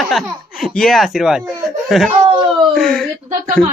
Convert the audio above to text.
ये आशीर्वाद। ये तो धक्का।